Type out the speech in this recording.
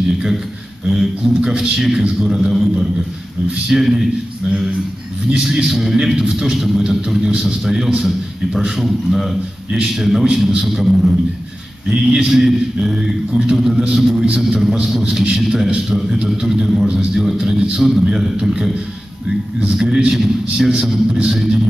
Как клуб «Ковчег» из города Выборга. Все они внесли свою лепту в то, чтобы этот турнир состоялся и прошел, я считаю, на очень высоком уровне. И если культурно-досуговый центр московский считает, что этот турнир можно сделать традиционным, я только с горячим сердцем присоединюсь.